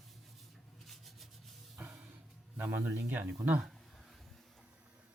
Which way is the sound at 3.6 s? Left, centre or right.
Centre.